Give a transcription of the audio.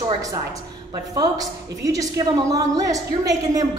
Sites. But folks, if you just give them a long list, you're making them